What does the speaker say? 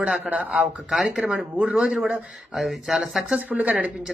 కూడా అక్కడ ఆ ఒక కార్యక్రమాన్ని 3 రోజులు కూడా చాలా సక్సెస్ఫుల్ గా నడిపించారు.